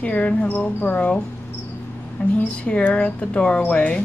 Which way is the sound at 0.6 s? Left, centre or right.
Left.